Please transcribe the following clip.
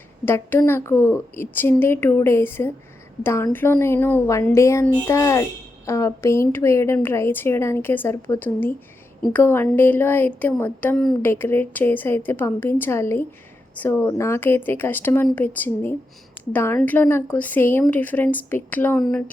That నాకు ఇచ్చింది 2 days. దాంట్లో నేను వన్ డే అంతా పెయింట్ వేయడం, డ్రై చేయడానికే సరిపోతుంది. ఇంకో వన్ డేలో అయితే మొత్తం డెకరేట్ చేసి అయితే పంపించాలి. సో నాకైతే కష్టం అనిపించింది. దాంట్లో నాకు సేమ్ రిఫరెన్స్ పిక్లో ఉన్నట్లు.